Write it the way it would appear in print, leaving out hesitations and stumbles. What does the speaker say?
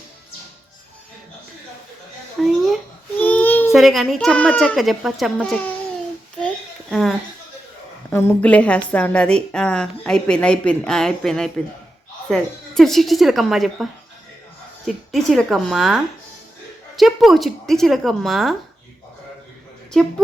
అయ్యా, సరే కానీ చెమ్మ చెక్క చెప్ప, చెమ్మ చెక్క. ముగ్గులేసేస్తా ఉండాది. అయిపోయింది అయిపోయింది, అయిపోయింది అయిపోయింది. సరే, చిట్టి చిలకమ్మ చెప్ప, చిట్టి చిలకమ్మ చెప్పు, చిట్టి చిలకమ్మ చెప్పు.